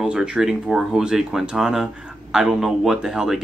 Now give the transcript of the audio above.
Are trading for Jose Quintana. I don't know what the hell they